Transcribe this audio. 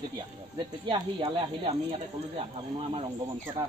তেতিয়া আহি ইয়ালৈ আহিলে আমি ইয়াতে ক'লোঁ যে আধা বনোৱা আমাৰ ৰংগমঞ্চ এটা।